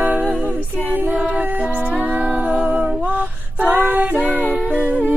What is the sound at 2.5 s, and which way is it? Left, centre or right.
Humming, right.